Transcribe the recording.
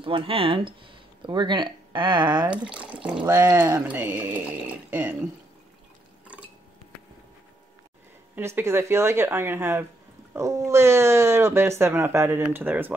With one hand, but we're going to add lemonade in. And just because I feel like it, I'm going to have a little bit of 7-Up added into there as well.